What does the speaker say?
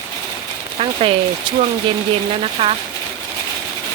ตั้งแต่ช่วงเย็นๆแล้วนะคะ